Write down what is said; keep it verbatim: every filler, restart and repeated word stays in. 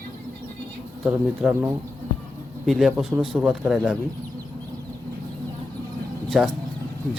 तर मित्रांनो, पिल्यापासूनच सुरुवात करायला हवी. जास्त.